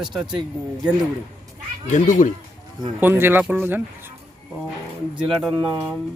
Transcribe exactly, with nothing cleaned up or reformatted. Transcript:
হচ্ছে গেন্দুগুড়ি। গেন্দুগুড়ি। কোন জেলা পড়লো জান? ও, জেলাটার নাম।